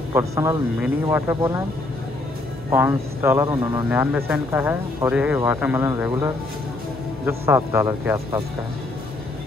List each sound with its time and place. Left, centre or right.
0.1 s speech: centre
2.7 s speech: centre